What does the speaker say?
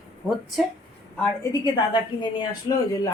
হচ্ছে। আর এদিকে দাদা কিনে নিয়ে আসলো ওই যে।